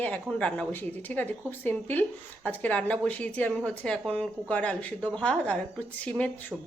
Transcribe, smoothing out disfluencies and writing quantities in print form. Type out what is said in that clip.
এখন রান্না বসিয়েছি, ঠিক আছে? খুব সিম্পল আজকে রান্না বসিয়েছি আমি। হচ্ছে এখন কুকারে আলু সিদ্ধ ভাত আর একটু ছিমের সবজি।